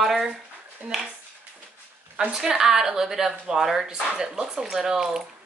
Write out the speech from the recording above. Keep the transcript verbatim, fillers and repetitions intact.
Water in this. I'm just gonna add a little bit of water just because it looks a little